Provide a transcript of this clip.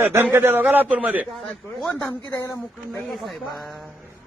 धमकी देतो का लातूरमध्ये? कोण धमकी द्यायला मोकळं नाही साहेबा.